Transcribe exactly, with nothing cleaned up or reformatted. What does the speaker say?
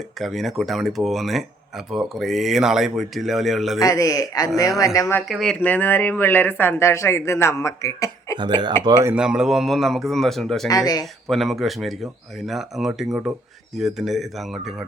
കവിനെ കൂട്ടാൻ വേണ്ടി പോകുന്നത്. അപ്പോൾ കുറേ നാളായി പോയിട്ടില്ല പോലെ ഉള്ളത്. അതെ, അന്ന് പൊന്നമ്മക്ക് വരുന്നെന്ന് പറയുമ്പോ ഉള്ളൊരു സന്തോഷം ഇത് നമ്മക്ക്. അതെ, അപ്പോൾ ഇന്ന് നമ്മൾ പോകുമ്പോൾ നമുക്ക് സന്തോഷമുണ്ട്, പക്ഷേ ഇപ്പോൾ നമുക്ക് വിഷമമായിരിക്കും. പിന്നെ അങ്ങോട്ടും ഇങ്ങോട്ടും ജീവിതത്തിന്റെ ഇത് അങ്ങോട്ടും ഇങ്ങോട്ടും.